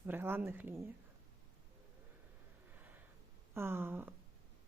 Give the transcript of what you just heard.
В регланних лініях.